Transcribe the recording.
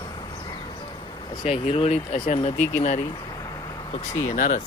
अशा हिरवळीत, अशा नदी किनारी पक्षी येणारच.